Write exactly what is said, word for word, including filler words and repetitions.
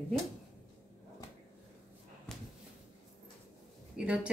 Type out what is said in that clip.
ఇది ఇది వచ్చే.